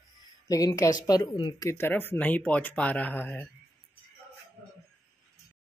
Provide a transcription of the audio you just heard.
लेकिन कैस्पर उनकी तरफ नहीं पहुंच पा रहा है।